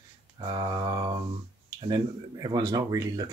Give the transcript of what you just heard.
And then everyone's not really looking.